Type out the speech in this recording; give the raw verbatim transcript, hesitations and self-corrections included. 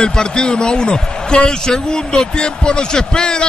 El partido uno a uno. Con el segundo tiempo nos espera.